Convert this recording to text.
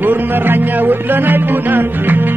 መራኛ ውዕሎ ናይ ቡና።